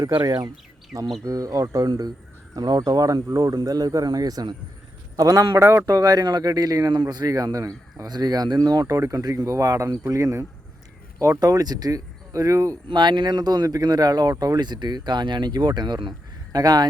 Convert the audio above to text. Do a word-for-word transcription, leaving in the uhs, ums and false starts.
എല്ലാവർക്കും അറിയാം, നമുക്ക് ഓട്ടോ ഉണ്ട്, നമ്മുടെ ഓട്ടോ വാടനപ്പള്ളി ഓടുന്നുണ്ട്, എല്ലാവർക്കും അറിയണ കേസാണ്. അപ്പോൾ നമ്മുടെ ഓട്ടോ കാര്യങ്ങളൊക്കെ ഡീൽ ചെയ്യുന്നത് നമ്മുടെ ശ്രീകാന്താണ്. അപ്പോൾ ശ്രീകാന്ത് ഇന്ന് ഓട്ടോ ഓടിക്കൊണ്ടിരിക്കുമ്പോൾ വാടൻപുള്ളിയിൽ നിന്ന് ഓട്ടോ വിളിച്ചിട്ട് ഒരു മാന്യനെന്ന് തോന്നിപ്പിക്കുന്ന ഒരാൾ ഓട്ടോ വിളിച്ചിട്ട് കാഞ്ഞാണിക്ക് പോട്ടെ എന്ന് പറഞ്ഞു. ആ.